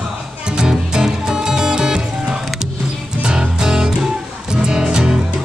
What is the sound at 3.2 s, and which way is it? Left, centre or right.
Music, centre.